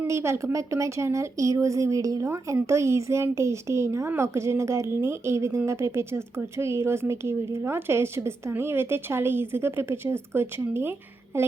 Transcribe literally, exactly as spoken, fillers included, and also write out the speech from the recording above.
అండి, welcome back to my channel. ఈరోజు ఈ వీడియోలో ఎంతో easy and tasty అయిన మొక్కజొన్న గారెలని ఏ విధంగా ప్రిపేర్ చేసుకోవచ్చు ఈరోజు మీకు ఈ వీడియోలో చేసి చూపిస్తాను. ఇవైతే చాలా ఈజీగా ప్రిపేర్ చేసుకోవచ్చండి. అలాగే.